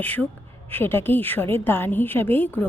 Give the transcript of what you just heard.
আসুক, সেটাকে ঈশ্বরের দান হিসাবেই গ্রহণ।